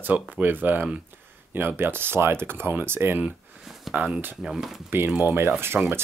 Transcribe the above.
Up with, you know, be able to slide the components in and, you know, being more made out of a stronger